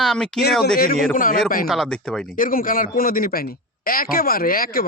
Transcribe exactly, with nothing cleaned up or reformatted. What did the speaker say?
আমি কিনেও দেখিনি এরকম- এরকম কোনো আনার এরকম এরকম পাইনি। কালার দেখতে পাইনি। এরকম কালার কোনোদিনই পাইনি, একেবারে একেবারে।